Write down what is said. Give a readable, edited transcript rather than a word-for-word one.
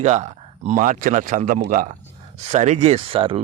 మార్చిన చందముగా సరిచేస్తారు.